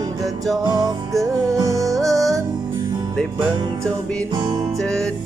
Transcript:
กระจอกเกิน ได้เบิ่งเจ้าบินเจิด